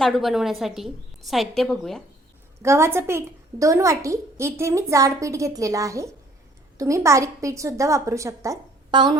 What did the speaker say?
लाडू बनवण्यासाठी साहित्य बघूया. गव्हाचं पीठ 2 वाटी, इथे मी जाड पीठ घेतलेलं आहे, तुम्ही बारीक पीठसुद्धा वापरू शकता. पाऊण.